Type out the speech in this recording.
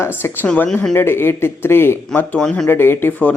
Section 183 ಮತ್ತು 184.